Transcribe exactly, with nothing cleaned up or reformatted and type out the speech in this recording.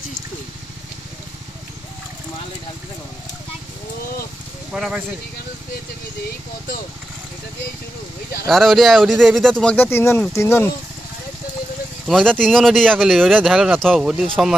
আরে ওটি ওটি দিয়ে এবিতে তোমাকে দা তিনজন তিনজন তোমাকে দা তিনজন ওটি ইয়া করলি, ওইটা ঝালো না থও, ওটি সম্মান।